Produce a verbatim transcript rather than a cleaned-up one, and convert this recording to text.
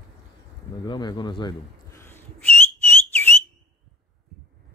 Nagramy, jak one zajdą.